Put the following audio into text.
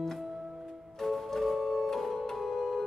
(no speech)